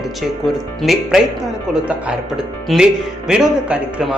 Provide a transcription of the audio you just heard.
చేకూరుతుంది. ప్రయత్నానుకూలత ఏర్పడుతుంది. వినోద కార్యక్రమాలు.